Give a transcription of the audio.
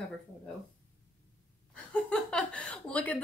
Cover photo. Look at